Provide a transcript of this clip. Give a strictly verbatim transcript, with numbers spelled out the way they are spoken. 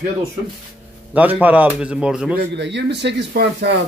Afiyet olsun. Kaç para abi bizim borcumuz? Güle güle. yirmi sekiz pound abi.